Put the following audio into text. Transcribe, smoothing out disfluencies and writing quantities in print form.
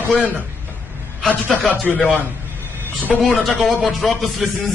Kwenda hatutakaa tuelewane, kwa sababu wewe unataka wape watoto wako stress.